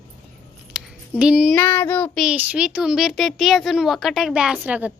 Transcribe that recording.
ದಿನ ಅದು ಪಿಶ್ವಿ ತುಂಬಿರ್ತೈತಿ, ಅದನ್ನ ಒಕ್ಕಟ್ಟಾಗ ಬ್ಯಾಸರ ಆಗತ್ತೆ.